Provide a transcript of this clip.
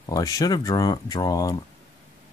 Well, I should have drawn.